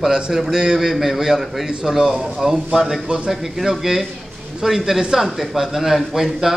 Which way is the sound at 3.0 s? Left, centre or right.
Centre.